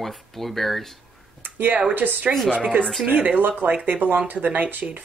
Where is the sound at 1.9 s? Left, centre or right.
Right.